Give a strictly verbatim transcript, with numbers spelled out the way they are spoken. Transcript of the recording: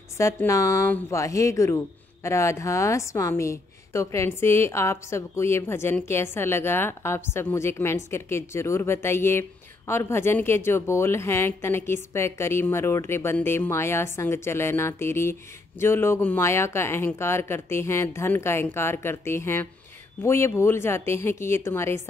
सतनाम वाहेगुरु, राधा स्वामी। तो फ्रेंड्स, आप सबको ये भजन कैसा लगा, आप सब मुझे कमेंट्स करके ज़रूर बताइए। और भजन के जो बोल हैं, तनक इस पे करी मरोड़ रे बंदे, माया संग चले ना तेरी। जो लोग माया का अहंकार करते हैं, धन का अहंकार करते हैं, वो ये भूल जाते हैं कि ये तुम्हारे।